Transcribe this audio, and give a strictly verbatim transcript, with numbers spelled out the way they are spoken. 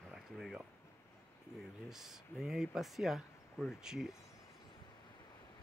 Olha que legal. Eles vêm aí passear, curtir.